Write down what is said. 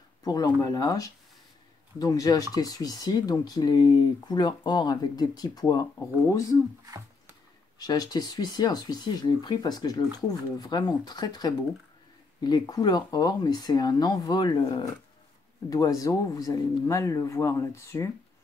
Pour l'emballage. Donc j'ai acheté celui-ci, donc il est couleur or avec des petits pois roses. J'ai acheté celui-ci, alors celui-ci je l'ai pris parce que je le trouve vraiment très très beau. Il est couleur or, mais c'est un envol d'oiseau, vous allez mal le voir là-dessus.